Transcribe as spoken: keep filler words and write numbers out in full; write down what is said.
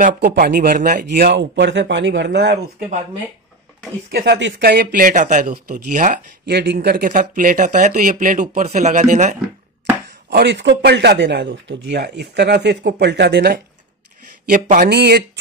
आपको पानी भरना है। जी हाँ, ऊपर से पानी भरना है और उसके बाद में इसके साथ इसका ये प्लेट आता है दोस्तों। जी हाँ, ये ड्रिंकर के साथ प्लेट आता है, तो ये प्लेट ऊपर से लगा देना है और इसको पलटा देना है दोस्तों। जी हाँ, इस तरह से इसको पलटा देना है। ये पानी ये।